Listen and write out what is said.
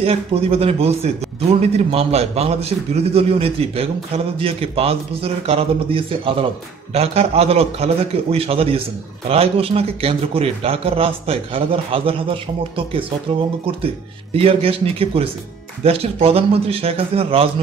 এক প্রতিবেদনে বলছে, দুর্নীতির মামলায় বাংলাদেশের বিরোধী দলীয় নেত্রী বেগম খালেদা জিয়াকে 5 বছরের কারাদণ্ড দিয়েছে আদালত। ঢাকার আদালত খালেদাকে ওই সাজা দিয়েছেন। রায় ঘোষণাকে কেন্দ্র করে ঢাকার রাস্তায় খালেদার হাজার হাজার সমর্থককে ছত্রভঙ্গ করতে টিয়ার গ্যাস নিক্ষেপ করেছে। দেশটির প্রধানমন্ত্রী শেখ হাসিনার রাজনৈতিক।